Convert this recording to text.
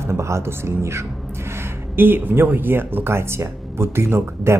Набагато сильнішим. І в нього є локація будинок демона.